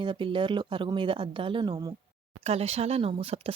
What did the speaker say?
మీద పిల్లర్లు, అరుగు మీద అద్దాలు నోము. కలశాల నోము. సప్త.